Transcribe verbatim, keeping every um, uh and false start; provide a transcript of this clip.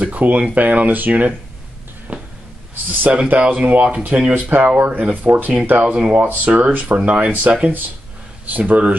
The cooling fan on this unit. It's a seven thousand watt continuous power and a fourteen thousand watt surge for nine seconds. This inverter is